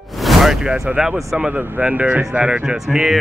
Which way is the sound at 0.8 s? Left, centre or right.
Centre.